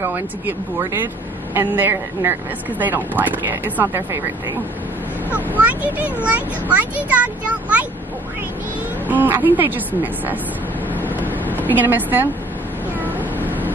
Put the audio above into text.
Going to get boarded, and they're nervous because they don't like it. It's not their favorite thing. But why do dogs don't like boarding? I think they just miss us. You gonna miss them? Yeah.